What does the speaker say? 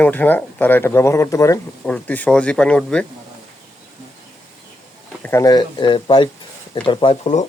ওঠে না, তারা এটা ব্যবহার করতে পারেন, অতি সহজেই পানি উঠবে। এখানে পাইপ, এটার পাইপ হলো।